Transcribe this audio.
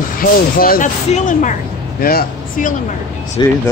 Oh, hi. That's Seal and Mark. Yeah. Seal and Mark. See,